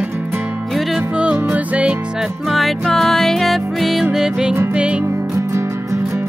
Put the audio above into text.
Beautiful mosaics admired by every living thing.